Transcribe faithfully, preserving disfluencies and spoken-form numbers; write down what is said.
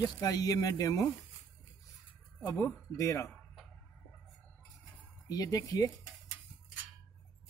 इसका ये मैं डेमो अब दे रहा हूँ। ये देखिए।